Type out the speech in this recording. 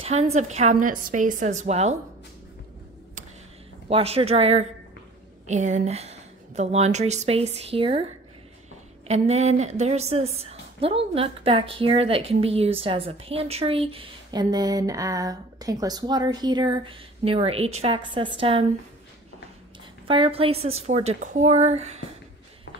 Tons of cabinet space as well. Washer dryer in the laundry space here. And then there's this little nook back here that can be used as a pantry, and then a tankless water heater, newer HVAC system. Fireplace is for decor.